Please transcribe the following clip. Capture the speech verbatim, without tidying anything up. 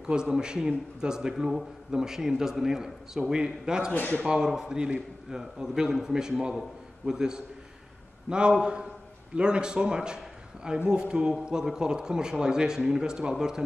Because the machine does the glue, the machine does the nailing. So we, that's what the power of really uh, of the building information model with this. Now, learning so much, I moved to what we call it commercialization. University of Alberta.